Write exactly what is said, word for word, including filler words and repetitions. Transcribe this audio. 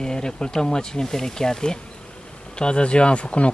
Recoltăm măcile împerecheate. Toată ziua am făcut.